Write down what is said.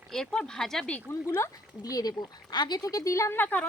এরপর ভাজা বেগুনগুলো দিয়ে দেবো। আগে থেকে দিলাম না, কারণ